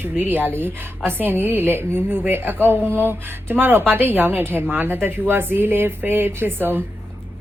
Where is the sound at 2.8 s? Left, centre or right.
Left.